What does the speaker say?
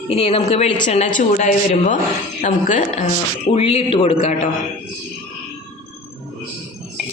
ഇനി നമുക്ക് വെളിച്ചെണ്ണ ചൂടായി വരുമ്പോൾ നമുക്ക് ഉള്ളി ഇട്ട് കൊടുക്കാം കേട്ടോ.